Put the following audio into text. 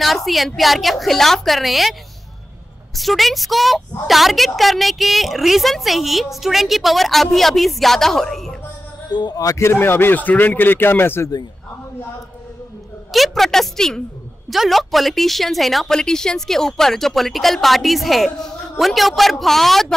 NRC NPR के खिलाफ कर रहे हैं। स्टूडेंट्स को टारगेट करने के रीजन से ही स्टूडेंट की पावर अभी अभी ज्यादा हो रही है। तो आखिर में अभी स्टूडेंट के लिए क्या मैसेज देंगे? Keep protesting. जो लोग पॉलिटिशियंस है ना, पॉलिटिशियंस के ऊपर जो पॉलिटिकल पार्टीज है उनके ऊपर बहुत।